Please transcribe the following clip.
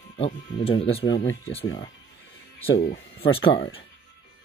Oh, we're doing it this way, aren't we? Yes, we are. So, first card.